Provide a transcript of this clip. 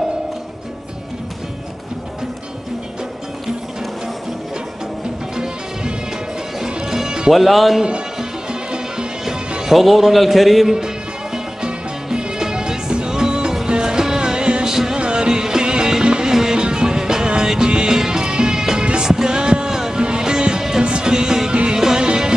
والآن حضورنا الكريم.